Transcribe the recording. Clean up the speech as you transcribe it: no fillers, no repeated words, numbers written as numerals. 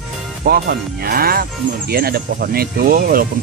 Pohonnya, kemudian ada pohonnya itu, walaupun.